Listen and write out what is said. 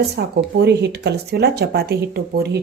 ಸಾಕು. ಪೂರಿ ಹಿಟ್ಟು ಕಲಿಸ್ತೀವಲ್ಲ, ಚಪಾತಿ ಹಿಟ್ಟು ಪೂರಿ ಹಿಟ್ಟು.